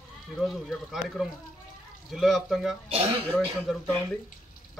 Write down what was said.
ఈరోజు ఈ యొక్క కార్యక్రమం జిల్లా వ్యాప్తంగా నిర్వహించడం జరుగుతూ ఉంది.